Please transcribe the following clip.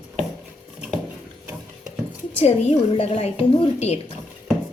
ചെറിയ ഉരുളകളായിട്ടൊന്ന് ഉരുട്ടിയെടുക്കാം.